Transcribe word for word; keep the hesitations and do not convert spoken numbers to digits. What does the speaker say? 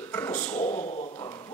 Примусово, там.